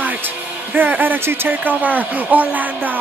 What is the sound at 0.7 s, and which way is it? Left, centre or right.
Speech, right.